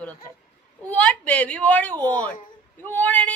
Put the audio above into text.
जरूरत है। What baby, what you want? You want any?